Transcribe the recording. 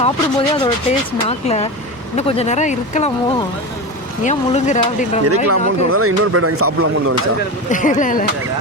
சாப்பிடும்போதே அதோட டேஸ்ட் நாக்கில் இன்னும் கொஞ்சம் நேரம் இருக்கலாமோ, ஏன் முழுங்குற அப்படின்ற மாதிரி. இருக்கலாமோன்னு தோணுதா, இன்னொரு பிளேட் வாங்கி சாப்பிடலாமோன்னு தோணுச்சா? இல்லை இல்லை.